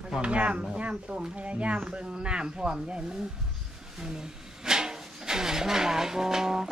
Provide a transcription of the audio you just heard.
พยายาม ยามต้มพยายามเบิ่งน้ำพร้อม อย่าให้มัน นี่ น้ำเฮาหลายบ่